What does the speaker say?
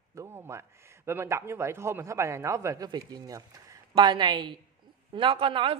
Đúng không ạ? Vậy mình đọc như vậy thôi, mình thấy bài này nói về cái việc gì nhỉ? Bài này nó có nói.